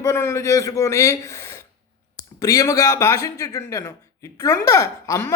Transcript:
పనులను చేసుకొని ప్రియముగా భాషించుచుండెను. ఇట్లుండ అమ్మ.